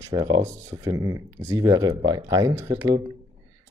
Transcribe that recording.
Schwer rauszufinden. Sie wäre bei ein Drittel.